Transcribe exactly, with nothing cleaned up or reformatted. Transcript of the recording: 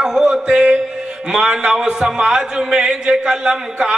होते। मानव समाज में जे कलम का।